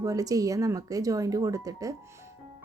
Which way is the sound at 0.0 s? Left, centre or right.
Right.